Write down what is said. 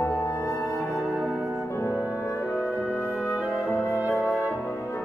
(no speech)